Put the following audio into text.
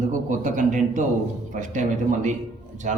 అందుకు కొత్త కంటెంట్తో ఫస్ట్ టైం అయితే మళ్ళీ చాలా.